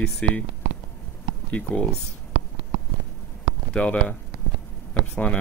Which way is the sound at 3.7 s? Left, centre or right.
Centre.